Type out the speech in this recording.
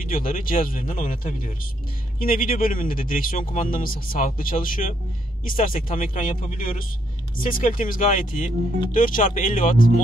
Videoları cihaz üzerinden oynatabiliyoruz. Yine video bölümünde de direksiyon kumandamız sağlıklı çalışıyor. İstersek tam ekran yapabiliyoruz. Ses kalitemiz gayet iyi. 4x50 Watt.